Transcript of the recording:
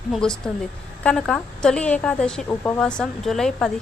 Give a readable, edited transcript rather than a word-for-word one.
ముగుస్తుంది. కనుక తొలి ఏకాదశి ఉపవాసం జూలై